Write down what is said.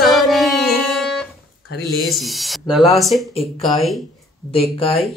හරි ලේසි. නලා සෙට් 1යි 2යි.